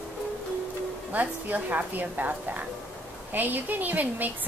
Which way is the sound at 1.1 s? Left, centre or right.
Right.